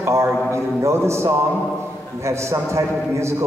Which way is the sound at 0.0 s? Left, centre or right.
Right.